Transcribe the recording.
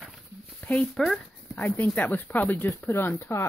Paper. I think that was probably just put on top.